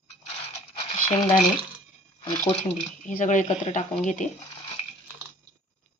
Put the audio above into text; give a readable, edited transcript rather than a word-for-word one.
शेंगदाणे आणि कोथिंबीर हे सगळं एकत्र टाकून घेते.